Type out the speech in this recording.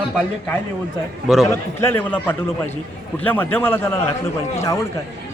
पाल्य काय लेवलचा आहे, त्याला कुठल्या लेवलला पाठवलं पाहिजे, कुठल्या माध्यमाला त्याला घातलं पाहिजे, त्याची आवड काय.